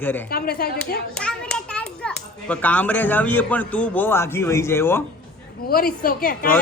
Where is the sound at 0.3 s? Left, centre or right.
Left.